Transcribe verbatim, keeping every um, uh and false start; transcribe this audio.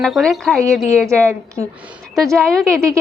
করে খাইয়ে দিয়ে যায় আর কি। তো যাই হোক, এদিকে।